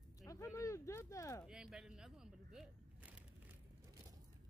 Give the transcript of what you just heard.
I can't believe you did that. It ain't better than the other one, but it's good.